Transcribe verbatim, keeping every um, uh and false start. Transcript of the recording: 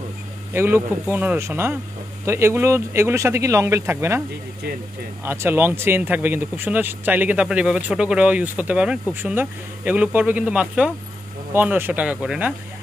এগুলো খুব পনেরোশো না? তো এগুলো এগুলোর সাথে কি লং বেল্ট থাকবে না? আচ্ছা, লং চেইন থাকবে কিন্তু খুব সুন্দর। চাইলে কিন্তু আপনারা এভাবে ছোটো করেও ইউজ করতে পারবেন, খুব সুন্দর। এগুলো পড়বে কিন্তু মাত্র পনেরোশো টাকা করে না?